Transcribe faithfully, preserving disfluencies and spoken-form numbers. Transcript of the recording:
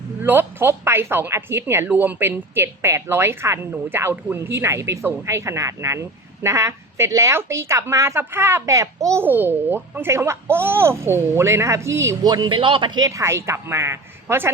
ลบทบไป สอง อาทิตย์เนี่ยรวมเป็น เจ็ดแปดร้อย คัน หนูจะเอาทุนที่ไหนไปส่งให้ขนาดนั้นนะคะ เสร็จแล้วตีกลับมาสภาพแบบโอ้โห ต้องใช้คำว่า โอ้โห เลยนะคะพี่วนไปรอบประเทศไทยกลับมา เพราะฉะ